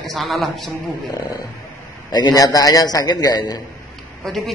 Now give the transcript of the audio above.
Ke sana lah sembuh ya. Kenyataannya sakit nggak ini? Oh,